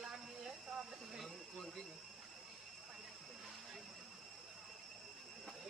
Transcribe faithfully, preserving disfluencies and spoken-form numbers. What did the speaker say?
Làm gì hết sao? Con cái gì?